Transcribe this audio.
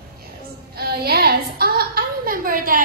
Yes. Yes. I remember that.